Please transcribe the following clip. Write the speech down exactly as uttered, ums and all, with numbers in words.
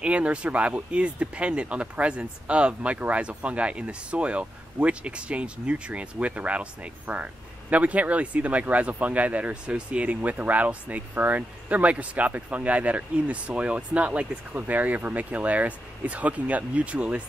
And their survival is dependent on the presence of mycorrhizal fungi in the soil, which exchange nutrients with the rattlesnake fern. Now, we can't really see the mycorrhizal fungi that are associating with the rattlesnake fern. They're microscopic fungi that are in the soil. It's not like this Clavaria vermicularis is hooking up mutualistically.